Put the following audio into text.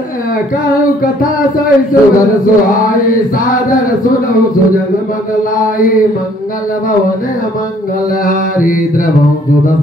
कहूँ कथा सोई सुभग सुहाई, सादर सुनहु सुजन मन लाई। मंगल भवन मंगल हारी, द्रवहु।